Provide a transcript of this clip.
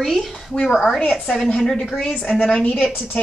We were already at 700 degrees, and then I need it to take